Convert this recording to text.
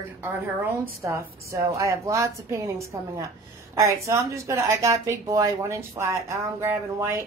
On her own stuff. So I have lots of paintings coming up. All right, so I'm just gonna, I got big boy, 1 inch flat. I'm grabbing white.